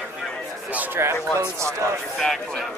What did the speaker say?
Strapcode stuff. Exactly.